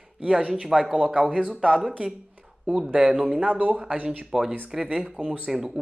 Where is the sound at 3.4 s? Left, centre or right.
Right.